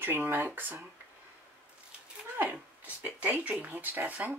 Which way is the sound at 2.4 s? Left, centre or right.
Right.